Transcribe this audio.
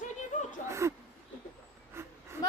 W oczach.